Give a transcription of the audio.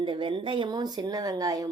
இந்த வெந்தயமும் சின்ன வெங்காயம்.